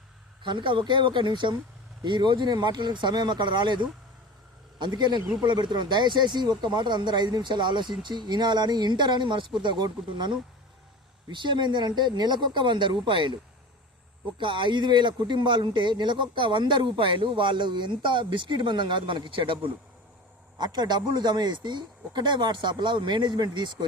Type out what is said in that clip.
కనుక ఒకే ఒక నిమిషం, ఈ రోజు నేను మాట్లాడే సమయం అక్కడ రాలేదు, అందుకే నేను గ్రూపులో పెడుతున్నాను. దయచేసి ఒక్క మాట అందరూ 5 నిమిషాలు ఆలోచించి వినాలని, ఇంటరని మనస్ఫూర్తిగా కోరుకుంటున్నాను. విషయం ఏంటంటే నెలకొక్క 100 రూపాయలు, ఒక 5,000 కుటుంబాలు ఉంటే నెలకొక్క 100 రూపాయలు వాళ్ళు ఎంత బిస్కెట్ మందం కాదు మనకి ఇచ్చే డబ్బులు. అట్లా డబ్బులు జమ చేసి ఒకటే వాట్సాప్లో మేనేజ్మెంట్ తీసుకొని.